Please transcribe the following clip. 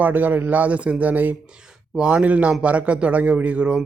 இல்லாத சிந்தனை. வானில் நாம் பறக்கத் தொடங்கி விடுகிறோம்.